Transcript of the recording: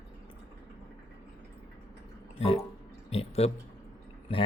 นี่ปุ๊บ นะฮะ